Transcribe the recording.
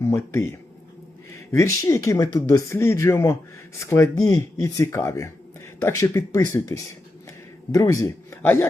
Мети. Вірші, які ми тут досліджуємо, складні і цікаві. Так що підписуйтесь. Друзі, а я